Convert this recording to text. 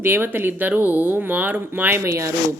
దేవతలిద్దరూ మాయమయ్యారు.